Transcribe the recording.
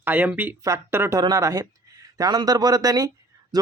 IMP factor ठरणार आहे. त्यानंतर परत त्यांनी.